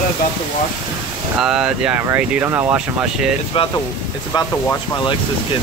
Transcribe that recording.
About to wash. Yeah, right, dude. I'm not washing my shit. It's about to watch my Lexus get